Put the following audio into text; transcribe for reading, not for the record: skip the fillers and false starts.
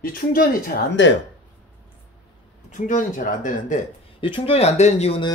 이 충전이 잘 안 돼요. 충전이 잘 안 되는데, 이 충전이 안 되는 이유는